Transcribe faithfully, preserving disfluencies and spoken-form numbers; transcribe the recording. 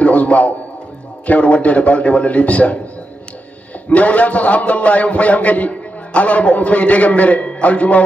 Usma o kewɗo waddede balɗe walla lebbi sa nde o yaltata Hamdallahi on fayi hankadi alarba on fayi degembere aljuma.